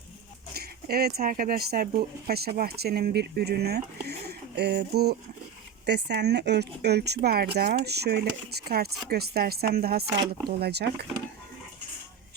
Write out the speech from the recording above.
Evet arkadaşlar, bu Paşabahçe'nin bir ürünü. Bu desenli ölçü bardağı. Şöyle çıkartıp göstersem daha sağlıklı olacak.